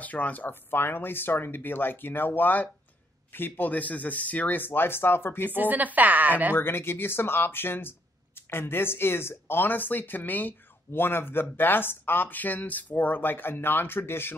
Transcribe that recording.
Restaurants are finally starting to be like, you know what? People, this is a serious lifestyle for people. This isn't a fad. And we're going to give you some options. And this is honestly, to me, one of the best options for like a non-traditional.